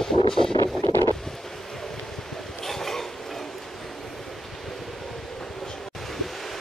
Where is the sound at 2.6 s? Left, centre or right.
Centre.